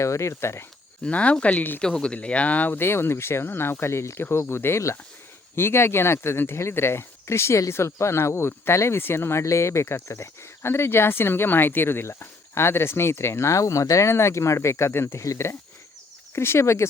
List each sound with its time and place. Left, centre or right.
0.0 s speech: left
1.0 s speech: left
2.8 s speech: left
9.0 s speech: left
16.3 s speech: left